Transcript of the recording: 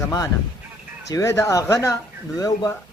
زما نه، چې وی د هغه نه، نو یو به.